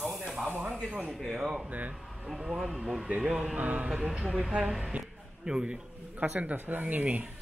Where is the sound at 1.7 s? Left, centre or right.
Right.